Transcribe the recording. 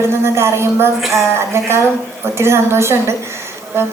നിന്നൊക്കെ അറിയുമ്പം അതിനേക്കാളും ഒത്തിരി സന്തോഷമുണ്ട്. അപ്പം.